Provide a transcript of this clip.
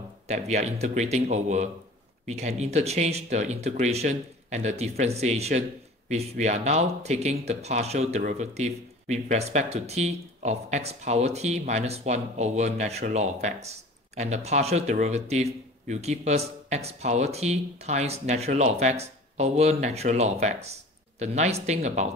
that we are integrating over. We can interchange the integration and the differentiation, which we are now taking the partial derivative with respect to t of x power t minus 1 over natural log of x. And the partial derivative will give us x power t times natural log of x over natural log of x. The nice thing about